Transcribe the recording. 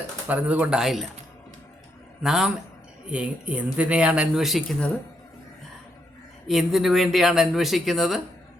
പറഞ്ഞത് കൊണ്ടായില്ല. നാം എന്തിനെയാണ് അന്വേഷിക്കുന്നത്? എന്തിനു വേണ്ടിയാണ് അന്വേഷിക്കുന്നത്?